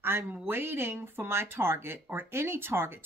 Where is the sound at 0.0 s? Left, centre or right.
Right.